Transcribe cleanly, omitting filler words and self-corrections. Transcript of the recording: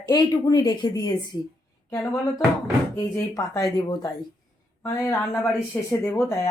এইটুকুনি রেখে দিয়েছি, কেন বলো তো? এই যে এই পাতায় দেবো তাই, মানে রান্নাবাড়ির শেষে দেবো তাই।